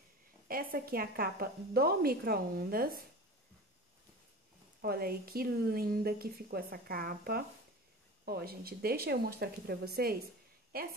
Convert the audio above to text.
Essa aqui é a capa do micro-ondas. Olha aí que linda que ficou essa capa. Ó, gente, deixa eu mostrar aqui pra vocês. Essa